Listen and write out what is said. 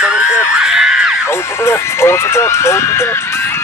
Оҕуччутугар, оҕуччутугар, оҕуччутугар.